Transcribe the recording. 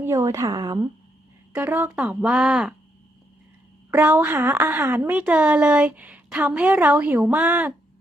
โยถาม กระรอกตอบว่า เราหาอาหารไม่เจอเลย ทำให้เราหิวมาก